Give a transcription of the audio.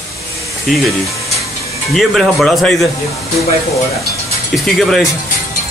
ठीक है जी। ये मेरा बड़ा साइज़ है। ये 2x4 है। इसकी क्या प्राइस है?